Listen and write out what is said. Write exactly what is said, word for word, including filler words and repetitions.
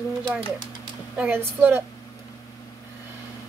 Gonna die there. Okay, let's float up.